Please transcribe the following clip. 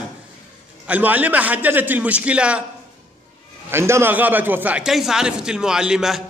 المعلمة حددت المشكلة عندما غابت وفاء. كيف عرفت المعلمة؟